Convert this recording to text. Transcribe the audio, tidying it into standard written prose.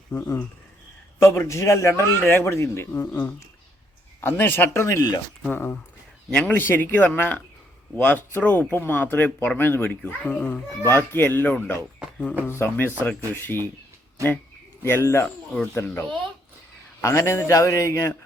ഇപ്പോൾ ബ്രിട്ടീഷുകാർ ലണ്ടനിൽ രേഖപ്പെടുത്തിയിട്ടുണ്ട്. അന്ന് ഷർട്ടൊന്നുമില്ലല്ലോ. ഞങ്ങൾ ശരിക്കും പറഞ്ഞാൽ വസ്ത്രവും ഉപ്പും മാത്രമേ പുറമേ നിന്ന് മേടിക്കൂ, ബാക്കിയെല്ലാം ഉണ്ടാവും. സമ്മിശ്ര കൃഷി എല്ലാം ഇവിടെ തന്നെ ഉണ്ടാവും. അങ്ങനെ എന്നിട്ട് അവർ ഇങ്ങനെ.